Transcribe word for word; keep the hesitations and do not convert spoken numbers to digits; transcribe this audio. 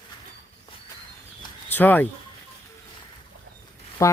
ছয়।